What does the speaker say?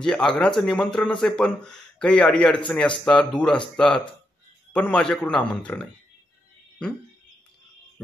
म्हणजे आग्रहाचं निमंत्रणच आहे, पण काही अडीअडचणी असतात, दूर असतात, पण माझ्याकडून आमंत्रण आहे.